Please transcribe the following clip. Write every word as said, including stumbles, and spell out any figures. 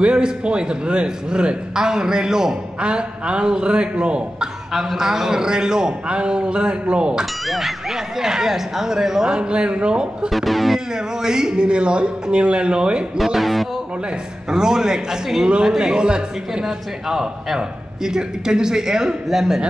Where is point? Rek, rek. Ang relo. Ang, ang reglo. Ang Ang relo. Ang reglo. Yes, yes, yes, yes. Ang relo. Ang reglo. Ni Leroy. Ni Leloy. Ni Leloy. Rolex. Rolex. Rolex. I think Rolex. Rolex. You cannot say L. L. You can, can you say L? Lemon.